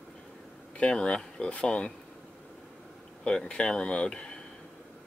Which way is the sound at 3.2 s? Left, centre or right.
Centre.